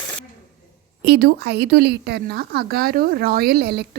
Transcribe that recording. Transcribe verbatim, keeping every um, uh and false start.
ಇದು ಐದು ಲೀಟರ್ನ Agaro royal electric.